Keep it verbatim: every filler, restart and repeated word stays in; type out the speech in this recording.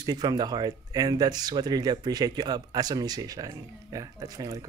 Speak from the heart, and that's what I really appreciate you uh, as a musician. Yeah, that's my only.